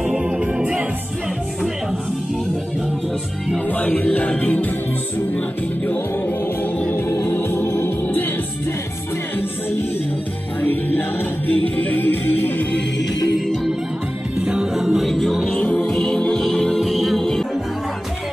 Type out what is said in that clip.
Dance, dance, dance. Pag-iingat ng Diyos naway laging sumainyo. Dance, dance, dance. Kalingap ay laging karamay nyo.